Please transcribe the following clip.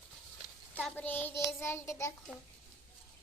তারপরে এই রেজাল্ট দেখো।